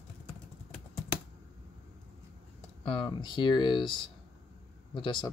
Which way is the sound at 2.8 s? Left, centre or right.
Left.